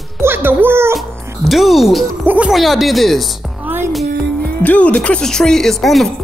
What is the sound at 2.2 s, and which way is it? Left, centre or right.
Speech, right.